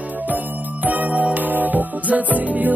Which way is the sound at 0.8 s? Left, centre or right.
Right.